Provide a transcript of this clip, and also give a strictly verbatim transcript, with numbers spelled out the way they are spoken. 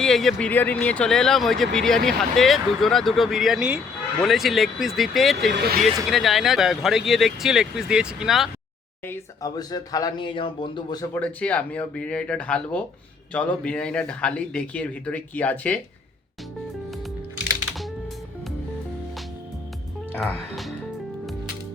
এই যে বিরিয়ানি নিয়ে চলে এলাম, ওই যে বিরিয়ানি হাতে, দুজনা দুটো বিরিয়ানি। বলেছি লেগ পিস দিতে, কিন্তু দিয়েছে কিনা যায় না, ঘরে গিয়ে দেখছি লেগ পিস দিয়েছি কিনা। এই অবশ্যই থালা নিয়ে যেমন বন্ধু বসে পড়েছি, আমিও বিরিয়ানিটা ঢালবো। চলো বিরিয়ানিটা ঢালি, দেখি এর ভিতরে কি আছে। আহ।